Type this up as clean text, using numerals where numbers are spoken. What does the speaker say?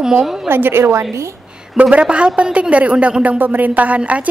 Umum, lanjut Irwandi, beberapa hal penting dari Undang-Undang Pemerintahan Aceh.